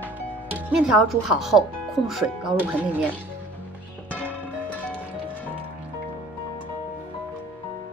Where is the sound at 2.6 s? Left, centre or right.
Right.